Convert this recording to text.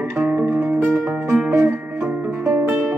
(no speech)